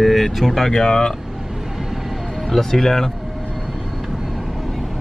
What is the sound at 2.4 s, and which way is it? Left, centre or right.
Speech, centre.